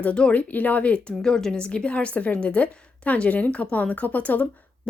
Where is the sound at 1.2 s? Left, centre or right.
Centre.